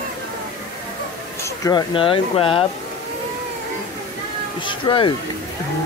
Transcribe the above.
Stroke, no, grab. Stroke.